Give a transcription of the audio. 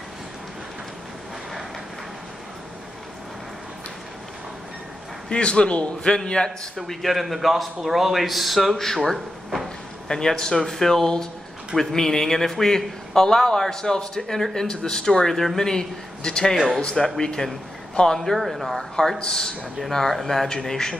These little vignettes that we get in the gospel are always so short and yet so filled with meaning. And if we allow ourselves to enter into the story, there are many details that we can ponder in our hearts and in our imagination.